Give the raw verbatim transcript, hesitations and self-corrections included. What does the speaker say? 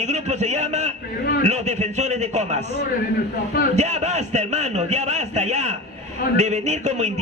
Mi grupo se llama Los Defensores de Comas. Ya basta, hermanos, ya basta, ya de venir como individuos.